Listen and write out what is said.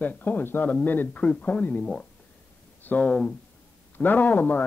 That coin. It's not a minted proof coin anymore. So not all of my